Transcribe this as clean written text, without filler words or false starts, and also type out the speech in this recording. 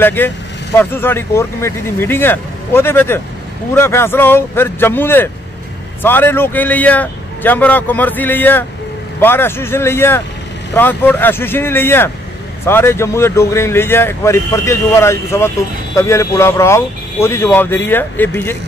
लैगे। परसों साढ़ी कोर कमेटी दी मीटिंग ऐ, ओह्दे बिच पूरा फैसला होग। फिर जम्मू दे सारे लोकें गी लेइयै, chamber of commerce गी लेइयै, बार एसोसिएशन लेइयै, ट्रांसपोर्ट एसोसिएशन गी लेइयै, सारे जम्मू दे डोगरें गी लेइयै इक बारी परतियै युवा राजपूत सभा तवी आह्ले पुला पर औग, ओह्दी जवाबदेही ऐ। एह्।